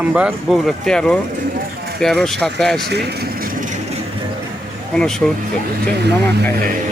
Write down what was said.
Number Bogura 13 13 87 69, বুঝছেন মামা?